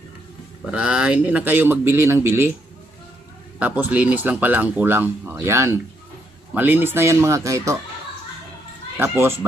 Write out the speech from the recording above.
Para hindi na kayo magbili ng bili. Tapos linis lang pala ang kulang. O, yan. Malinis na yan mga kahito. Tapos